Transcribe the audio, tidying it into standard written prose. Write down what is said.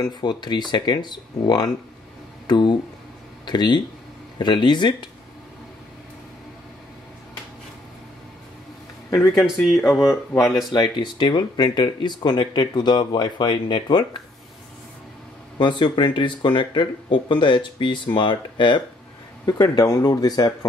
For 3 seconds. 1, 2, 3. Release it. And we can see our wireless light is stable. Printer is connected to the Wi-Fi network. Once your printer is connected, open the HP Smart app. You can download this app from